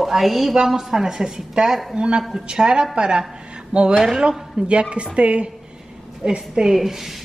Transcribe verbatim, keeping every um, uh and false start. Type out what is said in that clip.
Ahí vamos a necesitar una cuchara para moverlo ya que esté este.